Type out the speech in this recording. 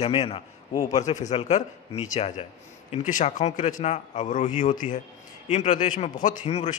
जमे ना, वो ऊपर से फिसल कर नीचे आ जाए। इनकी शाखाओं की रचना अवरोही होती है। इन प्रदेश में बहुत हिमवृष्टि।